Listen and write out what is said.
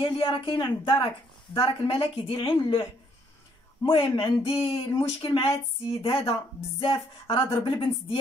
ديالي راه كاين عند الدرك الملكي ديال عين اللوح. المهم عندي المشكل مع هذا السيد هذا بزاف، راه ضرب البنت.